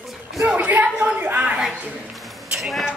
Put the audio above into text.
No, you have it on your eye.